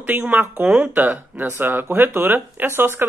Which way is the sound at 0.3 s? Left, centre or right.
Right.